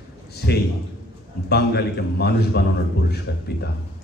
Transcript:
সেই বাঙালিকে মানুষ বানানোর পুরস্কার পিতা।